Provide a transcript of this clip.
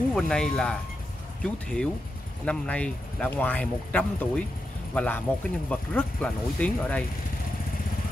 Bên đây là chú Thiểu, năm nay đã ngoài 100 tuổi và là một cái nhân vật rất là nổi tiếng ở đây.